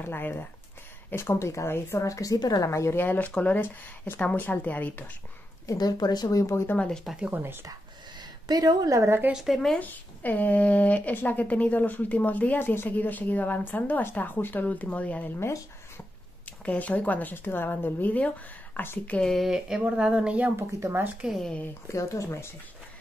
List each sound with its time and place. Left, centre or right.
0.0 s a woman's voice: left
2.7 s speech: left
5.7 s speech: left
7.2 s speech: centre
8.2 s a woman's voice: right
9.3 s speech: centre
9.8 s speech: left
15.3 s a woman's voice: left
16.6 s speech: centre
19.1 s speech: centre
20.5 s speech: right
21.8 s a woman's voice: left